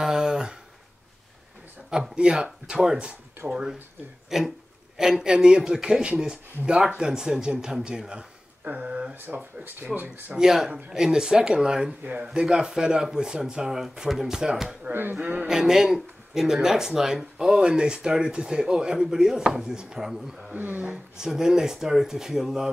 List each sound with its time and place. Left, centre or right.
0.0 s a sound: centre
1.9 s speech: centre
9.1 s speech: right
10.3 s speech: centre
14.9 s speech: right
15.1 s speech: right
15.4 s speech: centre
20.5 s speech: right
20.8 s speech: centre